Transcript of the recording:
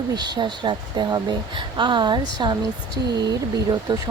বিশ্বাস রাখতে হবে। আর স্বামী স্ত্রীর বিরত।